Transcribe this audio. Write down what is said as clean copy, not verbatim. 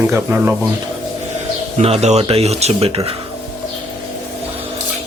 আপনার লবণ না দেওয়াটাই হচ্ছে বেটার।